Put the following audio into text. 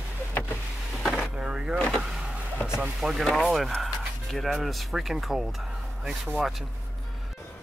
There we go. Let's unplug it all and get out of this freaking cold. Thanks for watching.